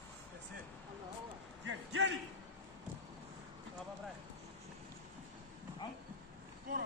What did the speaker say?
ديالي ديالي.